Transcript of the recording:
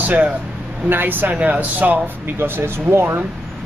Nice and soft because it's warm.